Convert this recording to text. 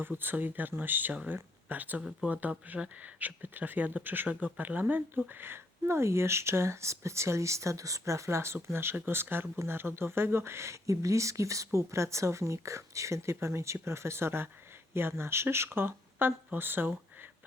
Dowód solidarnościowy. Bardzo by było dobrze, żeby trafiła do przyszłego parlamentu. No i jeszcze specjalista do spraw lasów naszego Skarbu Narodowego i bliski współpracownik świętej pamięci profesora Jana Szyszko, pan poseł